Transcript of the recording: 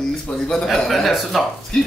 Disponibile Adesso no.